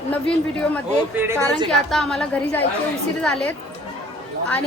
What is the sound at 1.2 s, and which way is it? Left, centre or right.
A woman's voice, centre.